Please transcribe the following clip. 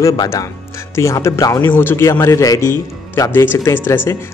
हुए बादाम। तो यहाँ पे ब्राउनी हो चुकी है हमारी रेडी। तो आप देख सकते हैं इस तरह से।